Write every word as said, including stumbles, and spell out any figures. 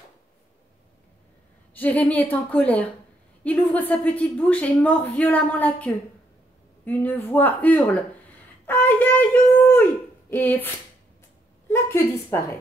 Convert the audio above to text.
Jérémie est en colère. Il ouvre sa petite bouche et mord violemment la queue. Une voix hurle « Aïe aïe ouïe !» Et pff, la queue disparaît.